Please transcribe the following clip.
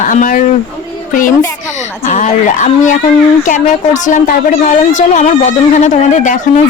আমার প্রিন্স। আর আমি এখন ক্যামেরা করছিলাম, তারপরে ভাবলাম চলো আমার বদনখানা তোমাদের দেখানো।